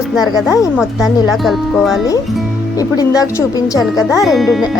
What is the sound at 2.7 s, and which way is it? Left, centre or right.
Speech, centre.